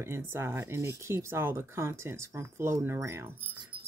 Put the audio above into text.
Inside, and it keeps all the contents from floating around.